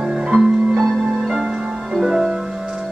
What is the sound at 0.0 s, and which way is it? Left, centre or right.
Music, centre.